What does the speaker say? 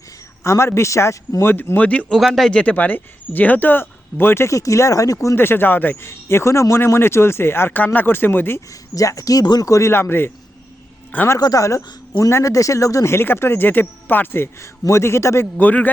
আমার বিশ্বাস মোদি উগান্ডায় যেতে পারে, যেহেতু বৈঠকে ক্লিয়ার হয়নি কোন দেশে যাওয়া যায়। এখনও মনে মনে চলছে আর কান্না করছে মোদি যে কী ভুল করিলাম রে। আমার কথা হলো, অন্যান্য দেশের লোকজন হেলিকপ্টারে যেতে পারছে, মোদিকে তবে গরুর গাড়ি।